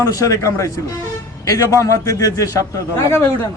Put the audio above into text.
মানুষের কামড়াইছিল। এই যে বাম হাতে দিয়ে যে সাপটা ধরলাম।